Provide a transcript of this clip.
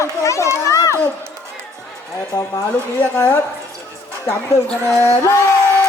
โจนต่อมาตบ ไอ้ต่อมาลูกนี้ยังไงครับ จำ1 คะแนน